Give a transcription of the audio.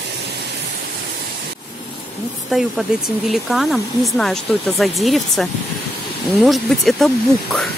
Вот стою под этим великаном. Не знаю, что это за деревце. Может быть, это бук.